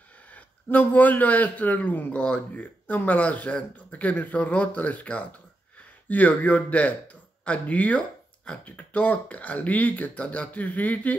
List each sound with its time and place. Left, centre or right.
0.3 s a man's voice: left